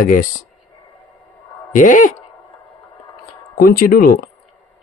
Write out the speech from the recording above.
Guys. Ye. Kunci dulu.